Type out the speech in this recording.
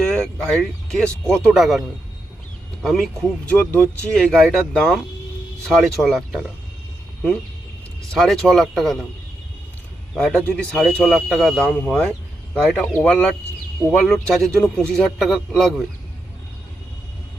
গাড়ির কেস কত টাকার হয়? আমি খুব জোর ধরছি এই গাড়িটার দাম 6.5 লাখ টাকা। 6.5 লাখ টাকা দাম। গাড়িটার যদি 6.5 লাখ টাকা দাম হয়, গাড়িটা ওভারলোড চার্জের জন্য 25,000 টাকা লাগবে।